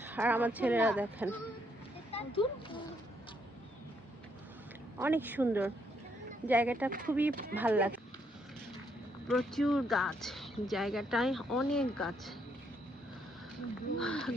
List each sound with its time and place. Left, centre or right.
0.0 s speech: centre
2.1 s speech: left
4.9 s speech: centre
9.2 s speech: centre
14.0 s speech: centre